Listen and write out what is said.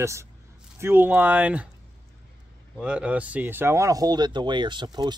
This fuel line. Let us see. So I want to hold it the way you're supposed